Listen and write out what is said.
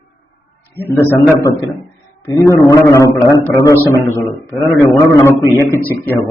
எந்த சந்தர்ப்பத்திலும் பெரியொரு உணர்வு நமக்குள், அதான் பிரதோஷம் என்று சொல்வது. பிறருடைய உணர்வு நமக்குள் இயக்க சக்தியாக.